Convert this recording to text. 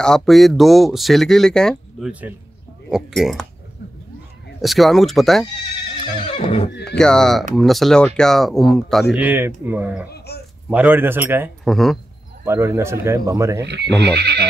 आप ये दो सेल के लिए लेके आए हैं? दो ही सेल। ओके, इसके बारे में कुछ पता है? क्या नस्ल है और क्या उम्र तारीख? ये मारवाड़ी नस्ल का है। मारवाड़ी नस्ल का है, भमर है। भमर। हाँ।